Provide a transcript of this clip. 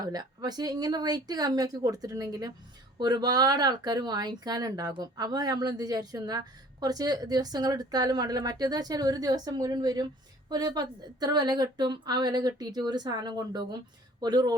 പക്ഷേ ഇങ്ങനെ റേറ്റ് കമ്മിയാക്കി കൊടുത്തിട്ടുണ്ടെങ്കിൽ ഒരുപാട് ആൾക്കാർ വാങ്ങിക്കാനുണ്ടാകും. അപ്പോൾ നമ്മളെന്ത് വിചാരിച്ചു എന്നാൽ കുറച്ച് ദിവസങ്ങൾ എടുത്താലും വേണ്ടില്ല. മറ്റേത് വെച്ചാൽ ഒരു ദിവസം മുഴുവൻ വരും, ഒരു ഇത്ര വില കെട്ടും, ആ വില കെട്ടിയിട്ട് ഒരു സാധനം കൊണ്ടുപോകും, ഒരു.